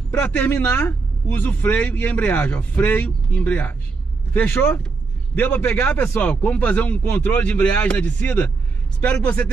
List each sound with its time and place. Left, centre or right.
0.6 s a man's voice: left